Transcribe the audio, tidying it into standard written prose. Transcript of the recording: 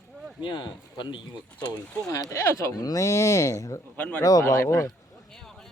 เมียฝันดีบ่โซ่โทรมาหาแต่เช้า นี่ ฝันว่าได้ เรา ปลาหลาย บอกโอ้ย